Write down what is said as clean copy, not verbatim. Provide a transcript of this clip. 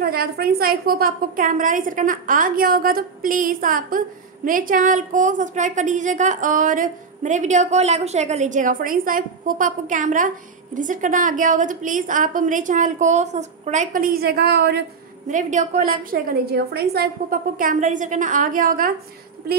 हो जाएगा। तो friends I hope आपको कैमरा रीसेट करना आ गया होगा। तो प्लीज़ आप मेरे चैनल को सब्सक्राइब कर लीजिएगा और मेरे वीडियो को लाइक और शेयर कर लीजिएगा। Friends I hope आपको कैमरा रीसेट करना आ गया होगा। तो प्लीज़ आप मेरे चैनल को सब्सक्राइब कर लीजिएगा और मेरे वीडियो को लाइक शेयर कर लीजिएगा। Friends I hope आपको कैमरा रीसेट करना आ गया होगा। तो प्लीज़।